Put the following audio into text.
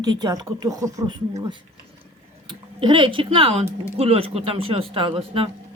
Дитятко тихо проснулось. Гречик, на он, у кульочку там ще осталось, на.